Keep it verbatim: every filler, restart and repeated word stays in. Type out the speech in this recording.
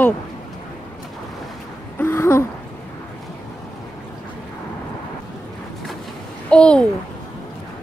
Oh. Oh.